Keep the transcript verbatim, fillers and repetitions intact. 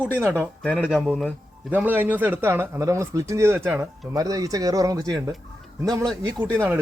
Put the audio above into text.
കൂട്ടിന്ന് കേട്ടോ തേനെടുക്കാൻ പോകുന്നത്. ഇത് നമ്മൾ കഴിഞ്ഞ ദിവസം എടുത്താണ്. എന്നിട്ട് നമ്മൾ സ്പ്ലിറ്റും ചെയ്ത് വെച്ചാണ്. ഇവന്മാർ ഈച്ച കയറി ഇറങ്ങുകയൊക്കെ ചെയ്യുന്നുണ്ട്. ഇന്ന് നമ്മൾ ഈ കൂട്ടിൽ നിന്നാണ്.